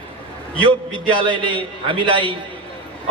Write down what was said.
यो विद्यालयले हामीलाई।